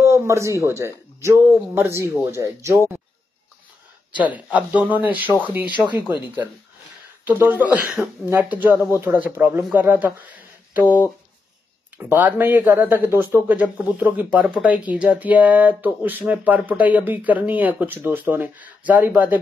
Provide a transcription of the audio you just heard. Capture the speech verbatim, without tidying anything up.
मर्जी हो जाए, जो मर्जी हो जाए, जो चले। अब दोनों ने शोखी शोखी कोई नहीं करनी। तो दोस्तों नेट जो है ना वो थोड़ा सा प्रॉब्लम कर रहा था, तो बाद में ये कर रहा था कि दोस्तों के जब कबूतरों की पर पुटाई की जाती है तो उसमें पर पुटाई अभी करनी है कुछ दोस्तों ने, जारी बात है।